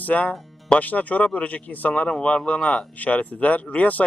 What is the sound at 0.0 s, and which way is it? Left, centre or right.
A man's voice, left.